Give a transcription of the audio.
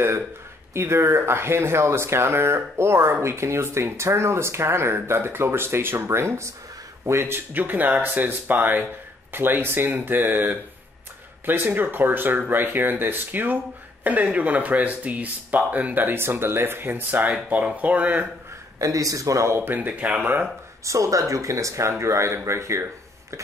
Either a handheld scanner, or we can use the internal scanner that the Cloverstation brings, which you can access by placing your cursor right here in the SKU, and then you're gonna press this button that is on the left hand side bottom corner, and this is gonna open the camera so that you can scan your item right here.